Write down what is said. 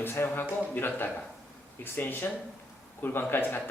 사용하고 밀었다가 extension 골반까지 갔다.